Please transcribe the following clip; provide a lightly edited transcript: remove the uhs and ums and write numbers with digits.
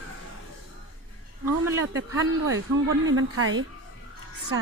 อ๋อ มันแล้วแต่พันธุ์ด้วย ข้างบนนี่มันไข่